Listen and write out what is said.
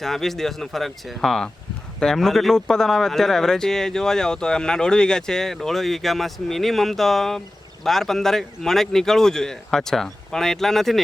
હા, 20 દિવસનો ફરક છે. હા, તો એમનું કેટલું ઉત્પાદન આવે અત્યારે એવરેજ? જોવા જાઓ તો એમના 1.5 વીઘા છે. 1.5 વીઘામાં મિનિમમ તો 12-15 મણેક નીકળવું જોઈએ. પણ એટલા નથી.